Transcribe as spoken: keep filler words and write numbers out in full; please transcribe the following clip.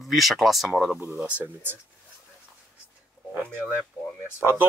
Viša klasa mora da bude da sedmica. Ovo mi je lepo, ovo mi je sve. Pa.